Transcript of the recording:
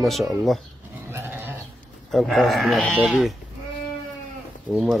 ما شاء الله. القاصد مرحبا به. ومرحبا.